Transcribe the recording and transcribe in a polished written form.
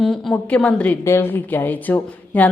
മുഖ്യമന്ത്രി ഡൽഹിക്ക് അയച്ചു. ഞാൻ.